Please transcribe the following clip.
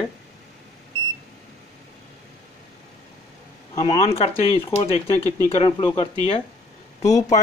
हम ऑन करते हैं इसको, देखते हैं कितनी करंट फ्लो करती है। 2.